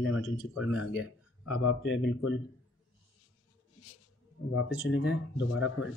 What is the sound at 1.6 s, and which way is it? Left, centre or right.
Speech, left.